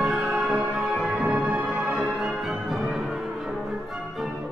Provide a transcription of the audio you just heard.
(no speech)